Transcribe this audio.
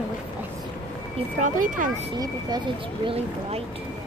With us. You probably can't see because it's really bright.